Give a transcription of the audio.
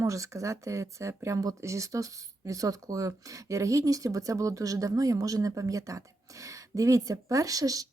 Можу сказати це прямо от зі 100% вірогідністю, бо це було дуже давно, я можу не пам'ятати. Дивіться, перше,